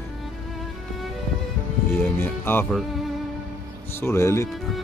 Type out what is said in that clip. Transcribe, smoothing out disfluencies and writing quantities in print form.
Jemi afër Surrelit.